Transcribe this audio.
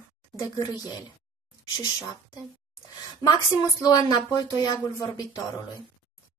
de gârâieli și șoapte. Maximus luă înapoi toiagul vorbitorului.